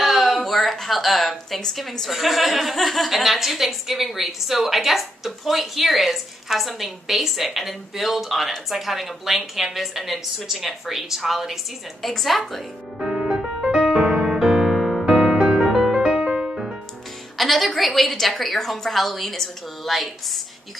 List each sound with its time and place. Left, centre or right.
0.0 s a sound: centre
0.7 s a woman's voice: centre
13.0 s music: centre
16.0 s music: right
17.4 s a woman's voice: centre